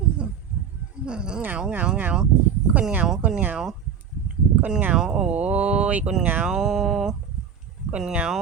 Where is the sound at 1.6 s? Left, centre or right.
Centre.